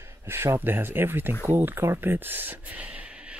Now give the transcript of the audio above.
A shop that has everything, clothes, carpets.